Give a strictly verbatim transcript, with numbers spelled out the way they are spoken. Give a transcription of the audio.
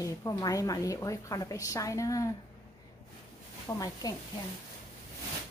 Phô mai mà li ôi con nó bị sai nè, phô mai kẹn theo.